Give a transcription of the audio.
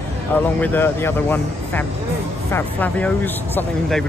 Along with the other one, Flavio's, something David.